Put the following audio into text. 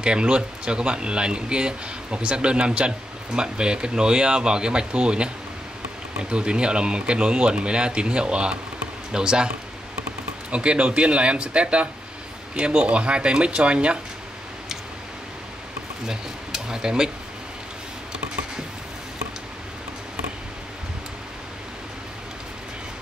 Kèm luôn cho các bạn là những cái một cái giác đơn nam chân, các bạn về kết nối vào cái mạch thu rồi nhé. Mạch thu tín hiệu là kết nối nguồn với là tín hiệu đầu ra. Ok, đầu tiên là em sẽ test cái bộ hai tay mic cho anh nhé. Đây, bộ hai tay mic.